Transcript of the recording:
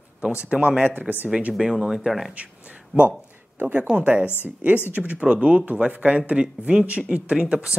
Então você tem uma métrica se vende bem ou não na internet. Bom, então o que acontece? Esse tipo de produto vai ficar entre 20% e 30%